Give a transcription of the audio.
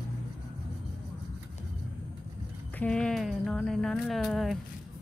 โอเค นอนในนั้นเลย